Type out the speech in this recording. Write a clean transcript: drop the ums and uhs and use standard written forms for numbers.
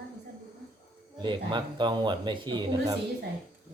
เลขมักต้องงวดแม่ชีนะครับ ฤาษีใส่